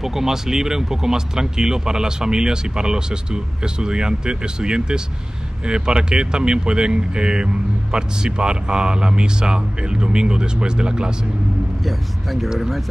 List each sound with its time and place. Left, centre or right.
0.0 s speech: centre
11.8 s speech: centre